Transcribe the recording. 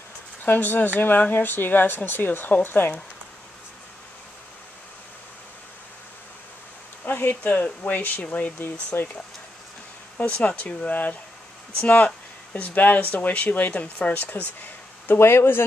So I'm just going to zoom out here so you guys can see this whole thing. I hate the way she laid these. Like, well, it's not too bad. It's not as bad as the way she laid them first, because the way it was in